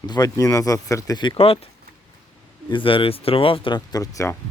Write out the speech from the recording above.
2 дні назад сертифікат і зареєстрував тракторця.